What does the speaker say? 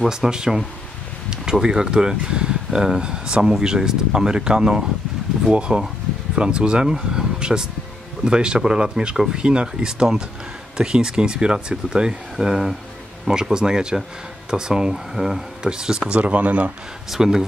Własnością człowieka, który sam mówi, że jest Amerykano, Włocho, Francuzem. Przez 20 parę lat mieszkał w Chinach i stąd te chińskie inspiracje tutaj. Może poznajecie, to jest wszystko wzorowane na słynnych